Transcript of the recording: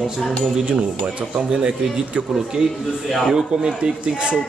Vocês não vão ver de novo. Ó. Só estão vendo aí, acredito que eu coloquei. Eu comentei que tem que soltar.